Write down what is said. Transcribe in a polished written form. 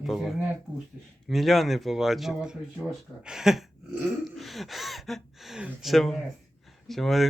Інтернет пустиш. Мільйони побачать. Нова прическа. Інтернет. Ще може.